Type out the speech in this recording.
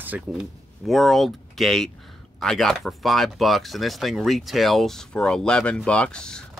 World Gate I got for $5, and this thing retails for 11 bucks.